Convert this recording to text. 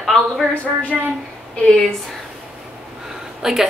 Oliver's version is like a